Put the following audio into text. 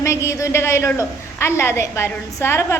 ഗീതുവിന്റെ കയ്യിലുള്ളൂ. അല്ലാതെ വരുൺ സാറ്.